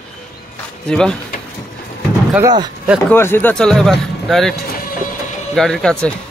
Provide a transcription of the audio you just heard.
ଯିବା। କାକା, একবার সিধা চলো এবার ডাইরেক্ট গাড়ির কাছে।